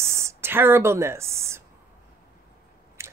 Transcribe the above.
Terribleness.